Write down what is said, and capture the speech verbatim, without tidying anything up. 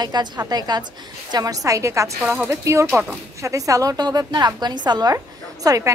কাজ, হাতায় কাজ, জামার সাইডে কাজ করা হবে, পিওর কটন। সাথে সালোয়ারটা হবে আপনার আফগানি সালোয়ার, সরি।